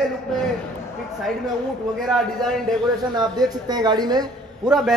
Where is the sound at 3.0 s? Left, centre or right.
Centre.